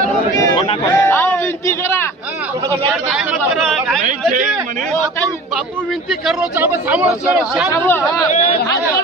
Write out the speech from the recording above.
आओ, विनती करा। बापू विनती कररो छे, अब सांभळो, सांभळो।